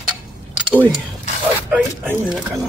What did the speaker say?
Uy, ay, ay, ay, me da calor.